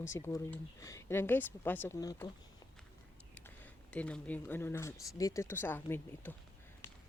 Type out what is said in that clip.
Siguro yun. Yan guys, papasok na ako. Tingnan mo yung ano na, dito to sa amin, ito.